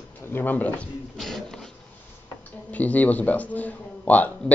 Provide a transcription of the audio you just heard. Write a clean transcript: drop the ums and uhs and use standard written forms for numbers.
Do you remember that? PC was the best. Well,